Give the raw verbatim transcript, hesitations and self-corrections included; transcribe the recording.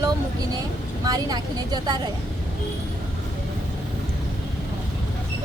મૂકીને મારી નાખીને જતા રહ્યા.